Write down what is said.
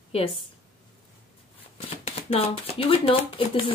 Yes. Now you would know if this is